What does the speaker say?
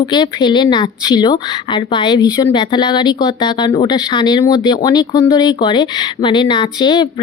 ফেলে নাচছিল। আর পায়ে ভীষণ ব্যথা লাগারই কথা, কারণ ওটা শানের মধ্যে অনেকক্ষণ ধরেই করে, মানে নাচে।